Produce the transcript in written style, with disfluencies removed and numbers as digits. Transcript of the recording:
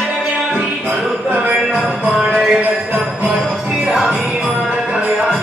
കടുത്ത വെള്ളം പാടയിറക്കം പടുത്തിരാമി മാരകവ്യാധി.